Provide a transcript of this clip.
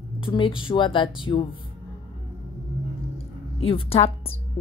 To make sure that you've tapped.